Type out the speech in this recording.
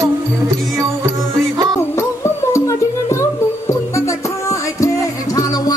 เดียวเอ่ย ตั้งแต่ชาไอ้เคชาละวัน